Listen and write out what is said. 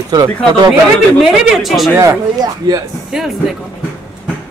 चलो फोटो। मेरे भी अच्छे शूज। यस। Heels देखो।